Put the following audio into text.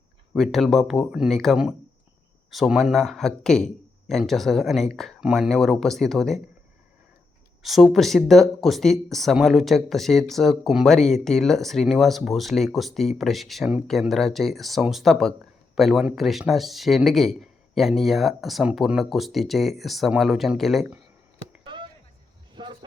विठ्ठलबापू निकम, सोमण्णा हक्के यांच्यासह अनेक मान्यवर उपस्थित होते. सुप्रसिद्ध कुस्ती समालोचक तसेच कुंभारी येथील श्रीनिवास भोसले कुस्ती प्रशिक्षण केंद्राचे संस्थापक पैलवान कृष्णा शेंडगे यांनी या संपूर्ण कुस्तीचे समालोचन केले.